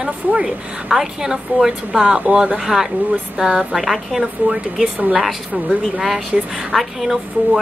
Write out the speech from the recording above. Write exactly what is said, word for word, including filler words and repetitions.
Afford it. I can't afford to buy all the hot newest stuff. Like, I can't afford to get some lashes from Lilly Lashes. I can't afford.